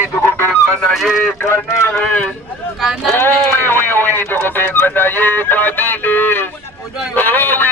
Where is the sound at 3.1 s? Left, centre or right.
Left.